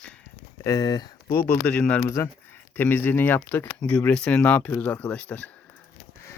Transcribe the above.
Bu bıldırcınlarımızın temizliğini yaptık. Gübresini ne yapıyoruz arkadaşlar?